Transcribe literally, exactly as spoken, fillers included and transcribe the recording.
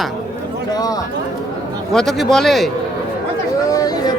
কত কি বলে?